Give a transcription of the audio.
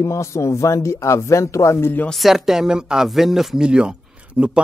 Sont vendus à 23 millions, certains même à 29 millions. Nous